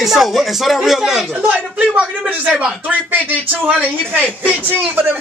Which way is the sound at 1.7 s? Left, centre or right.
Right.